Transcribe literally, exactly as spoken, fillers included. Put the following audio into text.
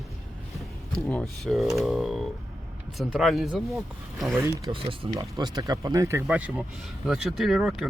Ось е, центральний замок, аварійка, все стандарт. Ось така панелька, як бачимо, за чотири роки.